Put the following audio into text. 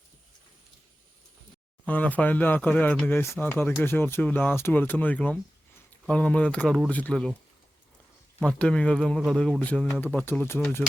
അങ്ങനെ ഫൈനലി ആ കറി ആയിരുന്നു ഗൈസ്. ആ കറിക്ക് പക്ഷേ കുറച്ച് ലാസ്റ്റ് വെളിച്ചെണ്ണ ഒഴിക്കണം. കാരണം നമ്മൾ ഇതിനകത്ത് കടുക് പൊടിച്ചിട്ടില്ലല്ലോ. മറ്റേ മീൻ കറി നമ്മൾ കടുക് പൊടിച്ചത്, ഇതിനകത്ത് പച്ച വെളിച്ചെണ്ണ ഒഴിച്ചത്.